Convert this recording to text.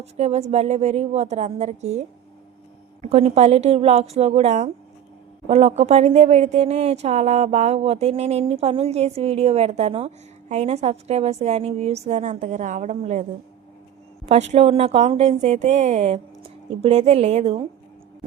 Subscribers భలే పెరిగిపోతారు అందరికీ. కొన్ని పల్లెటూరు బ్లాగ్స్లో కూడా వాళ్ళు ఒక్క పనిదే పెడితేనే చాలా బాగా పోతాయి. నేను ఎన్ని పనులు చేసి వీడియో పెడతానో అయినా సబ్స్క్రైబర్స్ కానీ వ్యూస్ కానీ అంతగా రావడం లేదు. ఫస్ట్లో ఉన్న కాన్ఫిడెన్స్ అయితే ఇప్పుడైతే లేదు.